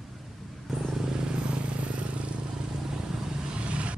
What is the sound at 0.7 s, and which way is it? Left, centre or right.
Vehicle, centre.